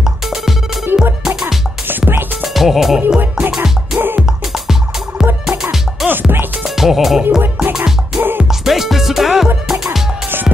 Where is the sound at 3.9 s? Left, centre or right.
Right.